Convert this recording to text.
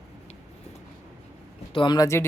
তো আমরা যে